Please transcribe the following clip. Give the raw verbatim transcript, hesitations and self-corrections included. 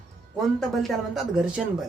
कोणतं बल त्याला म्हणतात? घर्षण बल.